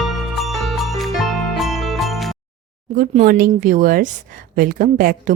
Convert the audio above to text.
Good morning viewers, welcome back to